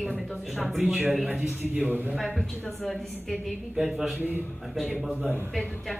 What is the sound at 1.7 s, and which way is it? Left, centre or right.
Speech, right.